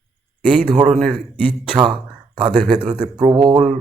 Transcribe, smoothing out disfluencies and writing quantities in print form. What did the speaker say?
এই ধরনের ইচ্ছা তাদের ভেতরেতে প্রবল।